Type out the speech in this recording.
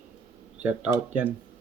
Shout out yan.